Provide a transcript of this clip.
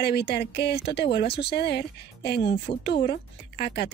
Para evitar que esto te vuelva a suceder en un futuro, acá.